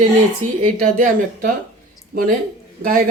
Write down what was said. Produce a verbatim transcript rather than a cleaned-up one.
নিয়েছি, এইটা দিয়ে আমি একটা মানে গায়ে।